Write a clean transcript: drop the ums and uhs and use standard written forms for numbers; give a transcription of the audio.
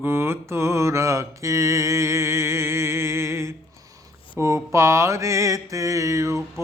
তোরাকে ও পারেতে।